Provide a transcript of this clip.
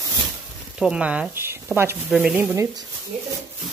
Tomate. Tomate vermelhinho, bonito.